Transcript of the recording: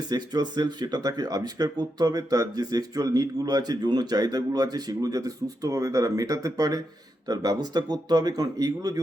Sexual self সেটা তাকে আবিষ্কার করতে হবে। তার যে সেক্সুয়াল নিডগুলো আছে, যৌন চাহিদাগুলো আছে, সেগুলো যাতে সুস্থভাবে তারা মেটাতে পারে তার ব্যবস্থা করতে হবে। কারণ এইগুলো